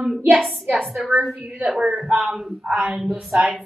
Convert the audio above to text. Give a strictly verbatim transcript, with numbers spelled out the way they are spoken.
Yes, yes, there were a few that were um, on both sides.